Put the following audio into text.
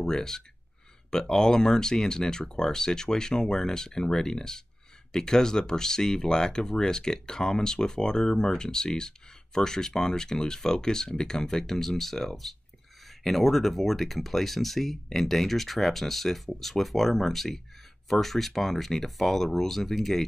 Risk. But all emergency incidents require situational awareness and readiness. Because of the perceived lack of risk at common swiftwater emergencies, first responders can lose focus and become victims themselves. In order to avoid the complacency and dangerous traps in a swiftwater emergency, first responders need to follow the rules of engagement.